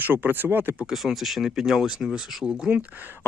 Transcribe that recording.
Пішов працювати, поки сонце ще не піднялось, не висушило ґрунт.